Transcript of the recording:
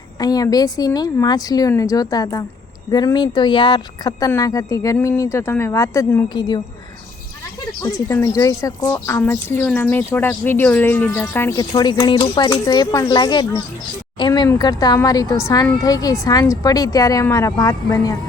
અહીંયા બેસીને માછલીઓને જોતા હતા. ગરમી તો યાર ખતરનાક હતી, ગરમીની તો તમે વાત જ મૂકી દો. પછી તમે જોઈ શકો આ મછલીઓના મેં થોડાક વિડીયો લઈ લીધા, કારણ કે થોડી ઘણી રૂપારી તો એ પણ લાગે જ ને. એમ એમ કરતાં અમારી તો સાંજ થઈ ગઈ. સાંજ પડી ત્યારે અમારા ભાત બન્યા.